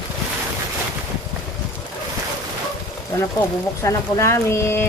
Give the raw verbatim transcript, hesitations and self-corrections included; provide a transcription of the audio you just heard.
Ito na po, bubuksan na po namin.